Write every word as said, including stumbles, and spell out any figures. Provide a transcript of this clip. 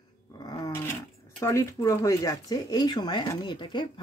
Solid পুরো হয়ে যাচ্ছে, এই সময় আমি এটাকে।